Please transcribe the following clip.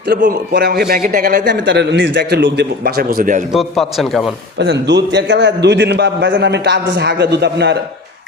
তাহলে পরে আমাকে ব্যাংকে টাকা লাগবে, আমি তার নিজ দায়িত্বের লোক দিয়ে বাসায় পৌঁছে দিয়ে আসবো। দুধ পাচ্ছেন কেমন? বুঝলেন, দুধ একেবারে 2 দিন বা ভাইজান আমি টানতেছি হাগা দুধ আপনার।